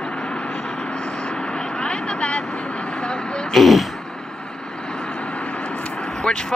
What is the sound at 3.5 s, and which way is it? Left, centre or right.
Vehicle, centre.